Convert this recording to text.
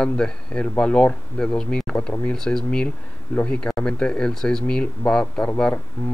el valor de 2000, 4000, 6000, lógicamente el 6000 va a tardar.